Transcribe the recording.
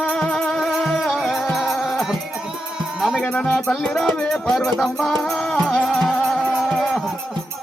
ననగన నా తల్లి రావే పార్వతమ్మ.